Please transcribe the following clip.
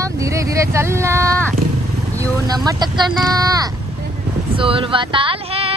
धीरे धीरे चलना, यूं न मटकना, सोरवा ताल है।